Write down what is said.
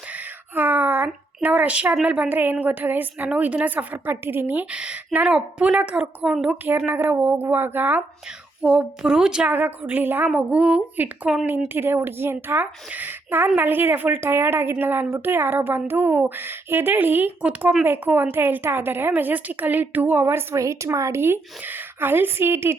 ನಾವು ರಶ್ ಆದಮೇಲೆ ಬಂದರೆ ಏನು ಗೊತ್ತಾ ಗೈಸ್, ನಾನು ಇದನ್ನು ಸಫರ್ ಪಟ್ಟಿದ್ದೀನಿ. ನಾನು ಅಪ್ಪುನ ಕರ್ಕೊಂಡು ಕೆ.ಆರ್. ನಗರ ಹೋಗುವಾಗ ಒಬ್ಬರೂ ಜಾಗ ಕೊಡಲಿಲ್ಲ. ಮಗು ಇಟ್ಕೊಂಡು ನಿಂತಿದೆ ಹುಡುಗಿ ಅಂತ. ನಾನು ಮಲಗಿದೆ, ಫುಲ್ ಟಯರ್ಡ್ ಆಗಿದ್ನಲ್ಲ ಅಂದ್ಬಿಟ್ಟು ಯಾರೋ ಬಂದು ಎದ್ದೇಳಿ ಕೂತ್ಕೊಬೇಕು ಅಂತ ಹೇಳ್ತಾ ಇದ್ದಾರೆ. ಮೆಜೆಸ್ಟಿಕ್ಕಲ್ಲಿ 2 ಅವರ್ಸ್ ವೆಯ್ಟ್ ಮಾಡಿ ಅಲ್ಲಿ ಸೀಟ್.